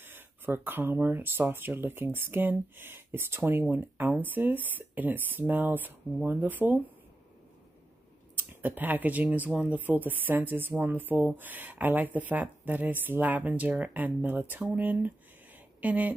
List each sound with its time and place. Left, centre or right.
0.0 s speech: right
8.4 s speech: right